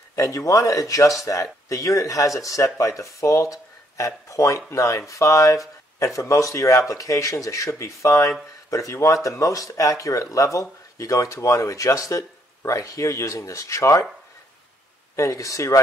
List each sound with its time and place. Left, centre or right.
0.1 s speech: left
15.1 s speech: left